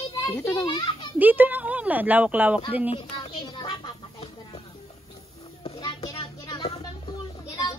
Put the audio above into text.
Dito lang. Dito na oh. Lawak-lawak din eh. Get out, get out, get out. Get out.